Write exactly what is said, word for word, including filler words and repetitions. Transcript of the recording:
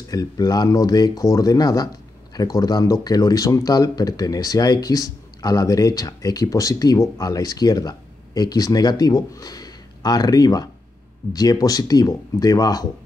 El plano de coordenada, recordando que el horizontal pertenece a X, a la derecha X positivo, a la izquierda X negativo, arriba Y positivo, debajo.